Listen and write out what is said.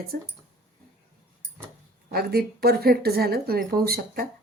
अगदी परफेक्ट झालं, तुम्ही पाहू शकता.